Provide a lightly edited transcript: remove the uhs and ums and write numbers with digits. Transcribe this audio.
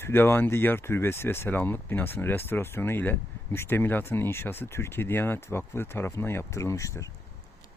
Hüdavendigar Türbesi ve Selamlık binasının restorasyonu ile müştemilatının inşası Türkiye Diyanet Vakfı tarafından yaptırılmıştır.